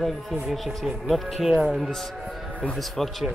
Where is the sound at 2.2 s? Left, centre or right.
Centre.